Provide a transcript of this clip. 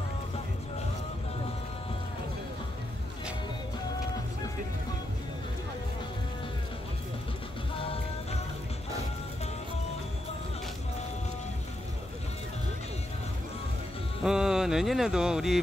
내년에도 우리